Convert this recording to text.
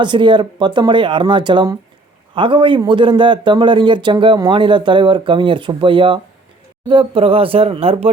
ஆசிரியர் பத்தமடை அருணாச்சலம், அகவை முதிர்ந்த தமிழறிஞர் சங்க மாநில தலைவர் கவிஞர் சுப்பையா, பிரகாசர்.